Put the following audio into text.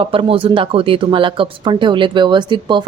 Proper मोजून दाखवते तुम्हाला. कप्स पण ठेवलेत व्यवस्थित. पफ.